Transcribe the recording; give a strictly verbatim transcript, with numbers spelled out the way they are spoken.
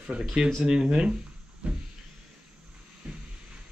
For the kids and anything.